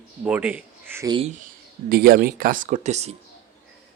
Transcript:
বোর্ডে, সেই দিকে আমি কাজ করতেছি।